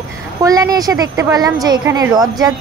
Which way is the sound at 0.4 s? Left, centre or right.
Centre.